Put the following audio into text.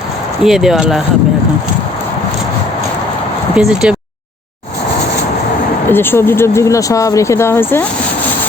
ইয়ে দেওয়া হবে এখন ভেজিটেবল, এই যে সবজি টবজিগুলো সব রেখে দেওয়া হয়েছে।